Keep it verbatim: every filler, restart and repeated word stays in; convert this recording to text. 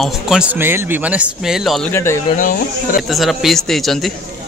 କ'ଣ ସ୍ମେଲ୍ ବି, ମାନେ ସ୍ମେଲ୍ ଅଲଗା ଟାଇପ୍ର ନା। ଏତେ ସାରା ପିସ୍ ଦେଇଛନ୍ତି।